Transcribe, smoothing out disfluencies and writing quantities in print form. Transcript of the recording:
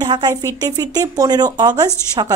ঢাকায় ফিরতে ফিরতে 15 অগস্ট সকাল।